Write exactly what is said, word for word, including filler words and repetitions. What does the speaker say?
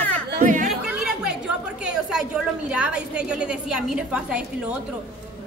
Pero es que miren, pues yo porque, o sea, yo lo miraba y usted, yo le decía, mire, pasa esto y lo otro.